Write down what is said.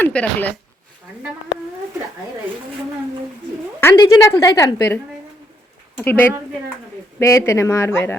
ಅನ್ಪೇರು ಅಕ್ಲೆ. ಅಂದ ಇಜ್ಜಿನ ಅಕ್ಲು ದೈತ ಅನ್ಪೇರು ಅಕ್ಲು ಬೇತೇನೆ ಮಾರ್ವೇರ.